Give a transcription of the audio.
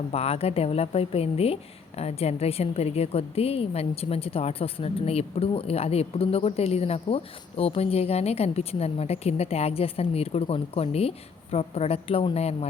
బాగా డెవలప్ అయిపోయింది. జనరేషన్ పెరిగే కొద్దీ మంచి మంచి థాట్స్ వస్తున్నట్టున్నాయి. ఎప్పుడు అది ఎప్పుడుందో కూడా తెలియదు నాకు. ఓపెన్ చేయగానే కనిపించింది అనమాట. కింద ట్యాగ్ చేస్తాను, మీరు కూడా కొనుక్కోండి. ప్రొడక్ట్లో ఉన్నాయన్నమాట.